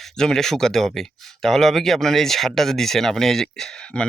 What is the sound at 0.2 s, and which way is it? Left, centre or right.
Speech, centre.